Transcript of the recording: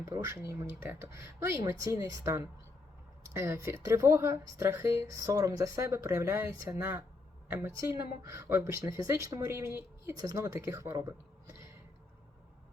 Порушення імунітету. Ну і емоційний стан. Тривога, страхи, сором за себе проявляються на емоційному, ой, вибачте, на фізичному рівні, і це знову таки хвороби.